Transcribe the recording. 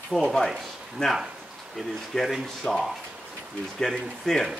Full of ice. Now, it is getting soft. It is getting thin.